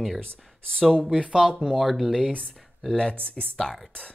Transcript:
So without more delays, let's start.